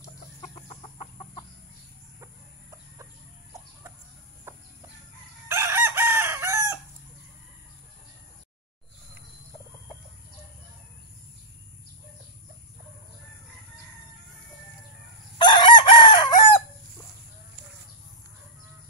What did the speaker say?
(no speech)